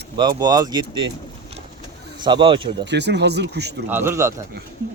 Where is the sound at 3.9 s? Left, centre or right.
Centre.